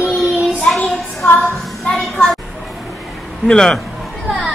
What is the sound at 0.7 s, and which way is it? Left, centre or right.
Child singing, centre.